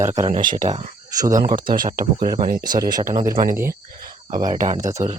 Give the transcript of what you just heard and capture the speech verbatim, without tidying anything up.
যার কারণে সেটা শোধন করতে হয় সাতটা পুকুরের পানি, সরি, সাতটা নদীর পানি দিয়ে। আবার এটা আট ধাতুর।